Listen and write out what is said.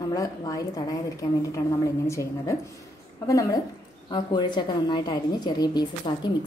നമ്മൾ വായിൽ തടയാതിരിക്കാൻ വേണ്ടിയിട്ടാണ് നമ്മളിങ്ങനെ ചെയ്യുന്നത്. അപ്പോൾ നമ്മൾ ആ കൂഴച്ചക്ക നന്നായിട്ട് അരിഞ്ഞ് ചെറിയ പീസസ് ആക്കി.